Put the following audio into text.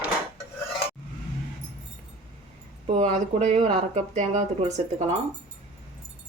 இப்போது அது கூடவே ஒரு அரை கப் தேங்காய் துருவல் சேர்த்துக்கலாம்.